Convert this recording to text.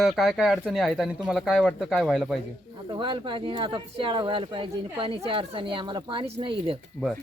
काय काय अडचणी आहेत आणि तुम्हाला काय वाटतं, काय व्हायला पाहिजे? आता व्हायला पाहिजे, आता शाळा व्हायला पाहिजे आणि पाण्याची अडचण आहे, आम्हाला पाणीच नाही इथं. बर.